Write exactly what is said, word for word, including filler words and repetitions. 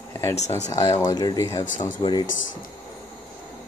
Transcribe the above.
Add songs. I already have songs, but it's.